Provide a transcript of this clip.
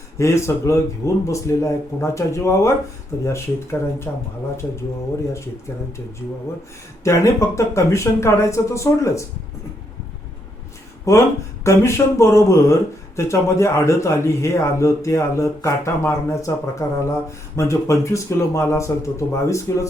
हे सगळं घेऊन बसलेलं आहे. कुणाच्या जीवावर? तर या शेतकऱ्यांच्या मालाच्या जीवावर, या शेतकऱ्यांच्या जीवावर. त्याने फक्त कमिशन काढायचं तर सोडलंच, पण कमिशन बरोबर त्याच्यामध्ये आडत आली, हे आलं, ते आलं, काटा मारण्याचा प्रकार आला. म्हणजे 25 किलो माल असेल तर तो 22 किलोच.